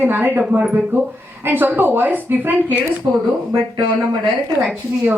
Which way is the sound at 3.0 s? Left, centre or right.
Right.